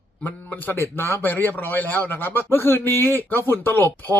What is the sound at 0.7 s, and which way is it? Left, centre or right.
A man's voice, left.